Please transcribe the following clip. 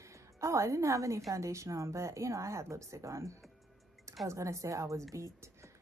Oh, I didn't have any foundation on, but you know, I had lipstick on. I was gonna say I was beat.